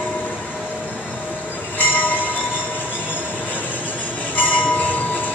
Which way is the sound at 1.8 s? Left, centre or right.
Left.